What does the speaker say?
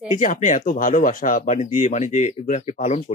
এই যে আপনি এত ভালোবাসা মানে দিয়ে মানে যে এগুলাকে পালন।